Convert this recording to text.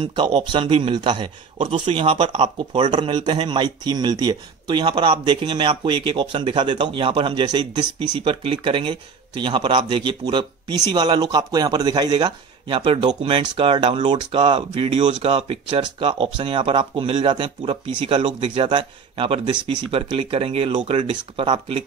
का ऑप्शन भी मिलता है। और दोस्तों यहाँ पर आपको फोल्डर मिलते हैं, माई थीम मिलती है। तो यहाँ पर आप देखेंगे, मैं आपको एक एक ऑप्शन दिखा देता हूँ। यहाँ पर हम जैसे ही this PC पर क्लिक करेंगे तो यहाँ पर आप देखिए पूरा पीसी वाला लुक आपको यहाँ पर दिखाई देगा। यहाँ पर डॉक्यूमेंट्स का, डाउनलोड्स का, वीडियोज का, पिक्चर्स का ऑप्शन यहाँ पर आपको मिल जाते हैं। पूरा पीसी का लुक दिख जाता है। यहाँ पर this PC पर क्लिक करेंगे, लोकल डिस्क पर आप क्लिक